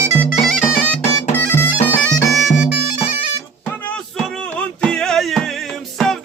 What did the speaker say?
Bana sorun diyeyim.